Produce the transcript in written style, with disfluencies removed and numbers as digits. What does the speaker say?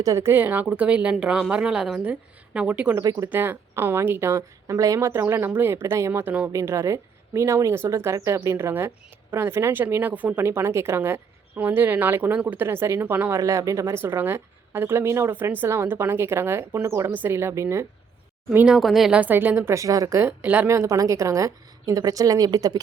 கொடுத்ததுக்கு நான் கொடுக்கவே இல்லைன்றான். மறுநாள் அதை வந்து நான் ஒட்டி கொண்டு போய் கொடுத்தேன், அவன் வாங்கிக்கிட்டான். நம்மளை ஏமாத்துறவங்கள நம்மளும் எப்படி தான் ஏமாற்றணும் அப்படின்றாரு. மீனாவும் நீங்கள் சொல்கிறது கரெக்டு அப்படின்றாங்க. அப்புறம் அந்த ஃபினான்ஷியல் மீனாவுக்கு ஃபோன் பண்ணி பணம் கேட்குறாங்க. அவங்க வந்து நாளைக்கு கொண்டு வந்து கொடுத்துட்றேன் சார், இன்னும் பணம் வரல அப்படின்ற மாதிரி சொல்கிறாங்க. அதுக்குள்ளே மீனாவோட ஃப்ரெண்ட்ஸ் எல்லாம் வந்து பணம் கேட்குறாங்க, பொண்ணுக்கு உடம்பு சரியில்லை அப்படின்னு. மீனாவுக்கு வந்து எல்லா சைட்லேருந்தும் ப்ரெஷராக இருக்குது. எல்லாருமே வந்து பணம் கேட்குறாங்க. இந்த பிரச்சனைலேருந்து எப்படி தப்பிக்க.